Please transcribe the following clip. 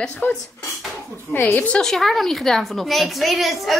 Best goed. Hey, je hebt zelfs je haar nog niet gedaan vanochtend. Nee, ik weet het.